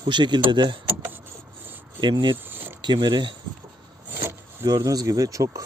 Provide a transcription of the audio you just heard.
Bu şekilde de emniyet kemeri gördüğünüz gibi çok.